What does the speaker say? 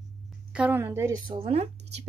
Корона дорисована. Теперь